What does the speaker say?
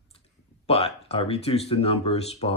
But I reduced the numbers by